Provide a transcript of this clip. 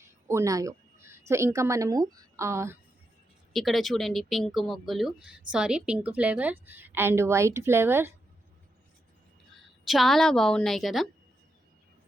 ఉన్నాయో. సో ఇంకా మనము ఇక్కడ చూడండి, పింక్ మొగ్గలు, sorry, pink flower and white flower చాలా బాగున్నాయి కదా.